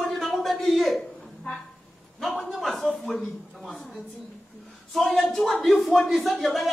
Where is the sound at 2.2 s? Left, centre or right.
Centre.